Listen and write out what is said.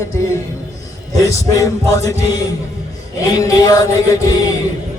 দেশপ্রেম positive, India negative.